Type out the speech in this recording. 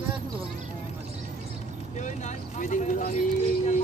Pwedeng.